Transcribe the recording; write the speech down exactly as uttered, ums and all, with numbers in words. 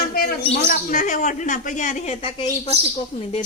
મલક ના હે ઓઢણા પડ્યા રહે તા કે ઈ પછી કોક ની દે.